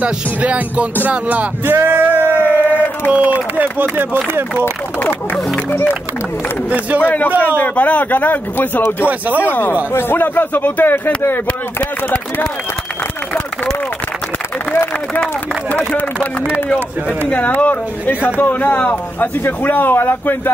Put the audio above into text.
Te ayudé a encontrarla. Tiempo, tiempo, tiempo, tiempo. Bueno, gente, pará, canal, que puede ser la última. Puede ser la última. Un aplauso para ustedes, gente, por quedarse hasta el final. Un aplauso. El que gana acá se va a llevar un palo y medio. El team ganador es a todo o nada. Así que, jurado, a la cuenta.